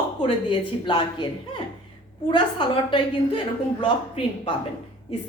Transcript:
করে দিয়েছি ব্ল্যাকের। হ্যাঁ, পুরা সালোয়ারটাই কিন্তু এরকম ব্লক প্রিন্ট পাবেন।